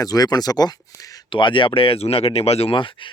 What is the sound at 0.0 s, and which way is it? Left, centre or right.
Speech, left.